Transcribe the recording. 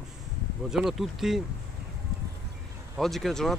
Buongiorno a tutti. Oggi che è una giornata